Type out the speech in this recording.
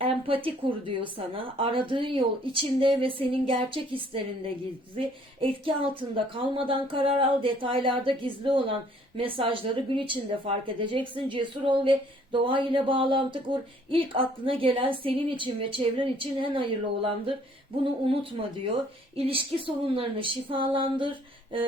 Empati kur diyor sana. Aradığın yol içinde ve senin gerçek hislerinde gizli. Etki altında kalmadan karar al. Detaylarda gizli olan mesajları gün içinde fark edeceksin. Cesur ol ve doğa ile bağlantı kur. İlk aklına gelen senin için ve çevren için en hayırlı olandır. Bunu unutma diyor. İlişki sorunlarını şifalandır.